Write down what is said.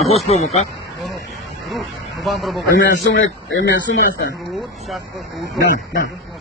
Am fost provocat? Nu, nu. Vrut. Nu v-am provocat. Îmi asum asta. Vrut și ați făcut. Da, da.